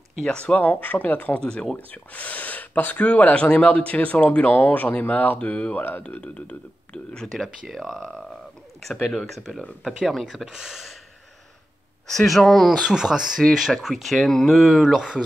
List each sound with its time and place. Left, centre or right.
0.2 s speech: centre
0.6 s speech: left
1.4 s speech: centre
2.1 s speech: left
7.4 s speech: centre
12.1 s speech: centre
12.7 s speech: centre
14.1 s speech: centre
15.0 s speech: centre